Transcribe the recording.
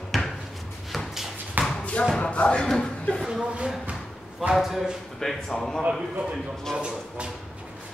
You haven't had that. 5-2. The big tall man. Oh, we've got these on.